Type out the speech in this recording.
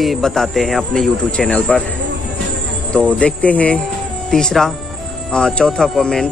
बताते हैं अपने यूट्यूब चैनल पर। तो देखते हैं तीसरा चौथा कमेंट।